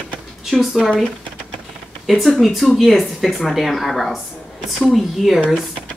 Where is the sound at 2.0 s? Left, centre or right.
Centre.